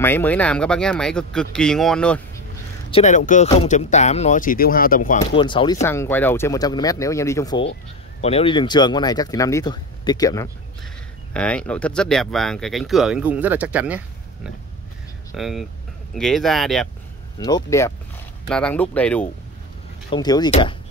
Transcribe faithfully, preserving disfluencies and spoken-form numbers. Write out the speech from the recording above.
Máy mới làm các bác nhé, máy cực cực kỳ ngon luôn. Chiếc này động cơ không chấm tám, nó chỉ tiêu hao tầm khoảng khuôn sáu lít xăng quay đầu trên một trăm ki lô mét nếu anh em đi trong phố. Còn nếu đi đường trường con này chắc chỉ năm lít thôi, tiết kiệm lắm. Đấy, nội thất rất đẹp và cái cánh cửa cánh cung rất là chắc chắn nhé. Đấy. Ừ, ghế da đẹp, nốp đẹp, la răng đúc đầy đủ, không thiếu gì cả.